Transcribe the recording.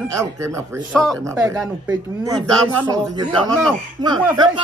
É o que, meu filho? Só pegar no peito uma vez só. Uma mãozinha, dá uma mão. Uma vez.